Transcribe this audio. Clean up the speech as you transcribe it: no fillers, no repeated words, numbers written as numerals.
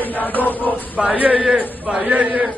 Bayeye, bayeye.